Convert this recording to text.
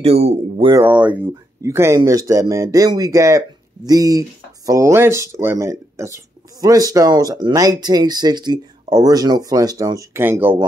Do, Where Are You? You can't miss that, man. Then we got the Flintstones, wait a minute, that's Flintstones 1960 original Flintstones. You can't go wrong.